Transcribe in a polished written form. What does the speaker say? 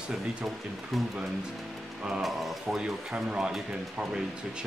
A little improvement for your camera. You can probably to check.